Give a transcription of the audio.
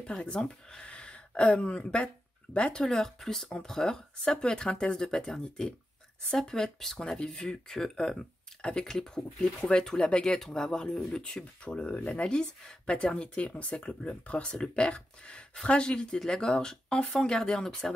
Par exemple, bateleur plus empereur, ça peut être un test de paternité. Ça peut être, puisqu'on avait vu que avec l'éprouvette ou la baguette, on va avoir le tube pour l'analyse. Paternité, on sait que l'empereur, c'est le père. Fragilité de la gorge, enfant gardé en observation.